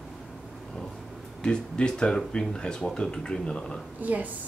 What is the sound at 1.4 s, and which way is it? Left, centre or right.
Speech, centre.